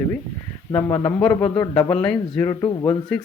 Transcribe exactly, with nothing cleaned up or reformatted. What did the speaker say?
ನಮ್ಮ ನಂಬರ್ ಬಂದು double nine zero two one six.